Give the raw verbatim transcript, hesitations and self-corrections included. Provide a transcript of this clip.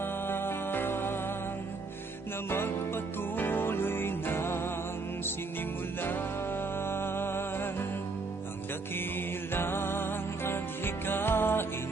Na magpatuloy ng sinimulan ang dakilang adhikain.